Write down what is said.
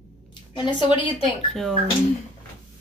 Vanessa, what do you think? So.